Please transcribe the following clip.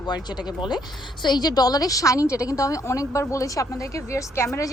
Work যেটাকে বলে। So এই যে ডলারের শাইনিং, যেটা কিন্তু আমি অনেকবার বলেছি আপনাদেরকে ভিউয়ার্স, ক্যামেরা।